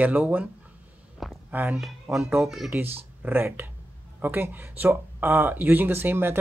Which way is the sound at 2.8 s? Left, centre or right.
Right.